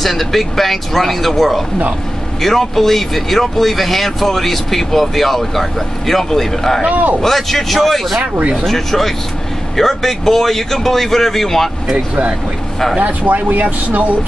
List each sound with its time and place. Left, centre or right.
0.0 s speech: centre
13.0 s speech: right